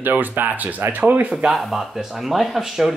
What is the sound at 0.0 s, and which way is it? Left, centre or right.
Speech, right.